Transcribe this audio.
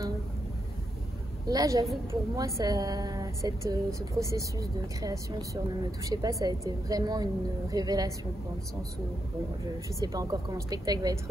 Là, j'avoue que pour moi, ce processus de création sur Ne me touchez pas, ça a été vraiment une révélation, dans le sens où, bon, je ne sais pas encore comment le spectacle va être.